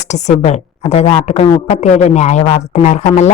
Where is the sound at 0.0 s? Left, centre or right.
Left.